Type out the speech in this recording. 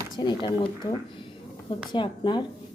এটার মধ্যে হচ্ছে আপনার।